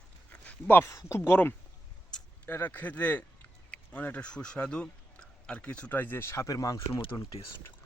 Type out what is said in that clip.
বাপ, খুব গরম। এটা খেতে অনেকটা সুস্বাদু আর কিছুটাই যে সাপের মাংসের মতন টেস্ট।